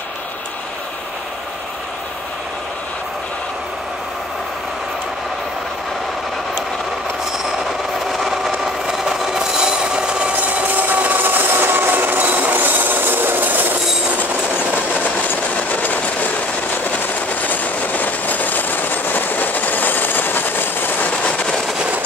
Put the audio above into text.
(no speech)